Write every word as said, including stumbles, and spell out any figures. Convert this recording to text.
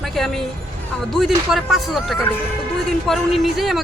আপনাকে আমি আহ, দুই দিন পরে পাঁচ হাজার টাকা দেবো। তো দুই দিন পরে উনি নিজেই আমাকে।